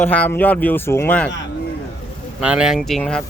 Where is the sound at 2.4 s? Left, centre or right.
Centre.